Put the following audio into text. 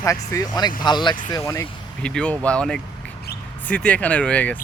থাকছি, অনেক ভাল লাগছে, অনেক ভিডিও বা অনেক স্মৃতি এখানে রয়ে গেছে।